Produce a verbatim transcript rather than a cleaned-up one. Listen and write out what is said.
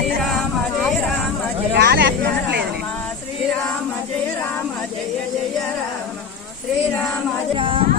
గాలి అసలు ఉండట్లేదు. శ్రీరామ జయ రామ జయ జయ రామ శ్రీరామ రామ.